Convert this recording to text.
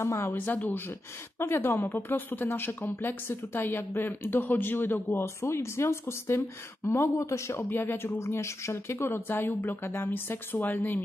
Mały, za duży. No wiadomo, po prostu te nasze kompleksy tutaj jakby dochodziły do głosu i w związku z tym mogło to się objawiać również wszelkiego rodzaju blokadami seksualnymi.